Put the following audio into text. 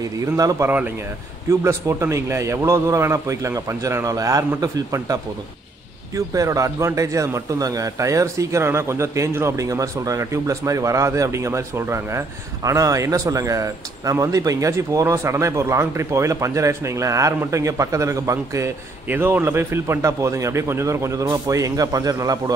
இது இருந்தாலும் பரவாயில்லைங்க, டியூப்லெஸ் போட்டோன்னு வைங்களேன் எவ்வளோ தூரம் வேணால் போய்க்கலாங்க. பஞ்சர் ஆனாலும் ஏர் மட்டும் ஃபில் பண்ணிட்டா போதும். டியூப் டயரோட அட்வான்டேஜ் அது மட்டும் தாங்க. டயர் சீக்கிரம் ஆனால் கொஞ்சம் தேஞ்சிரும் அப்படிங்கிற மாதிரி சொல்கிறாங்க, டியூப்லெஸ் மாதிரி வராது அப்படிங்கிற மாதிரி சொல்கிறாங்க. ஆனால் என்ன சொல்லுங்க, நம்ம வந்து இப்போ எங்கேயாச்சும் போகிறோம், சடனாக இப்போ ஒரு லாங் ட்ரிப் போகையில் பஞ்சர் ஆயிடுச்சுன்னு வைங்களேன், ஏர் மட்டும் இங்கே பக்கத்தில் இருக்க பங்க்கு ஏதோ ஒன்றில் போய் ஃபில் பண்ணிட்டா போதுங்க. அப்படியே கொஞ்சம் தூரம் கொஞ்சம் தூரமாக போய் எங்கே பஞ்சர் நல்லா போடுவாங்க.